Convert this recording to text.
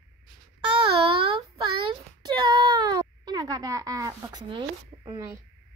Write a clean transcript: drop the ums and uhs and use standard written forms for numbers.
Of $5. And I got that at Books A Million on my.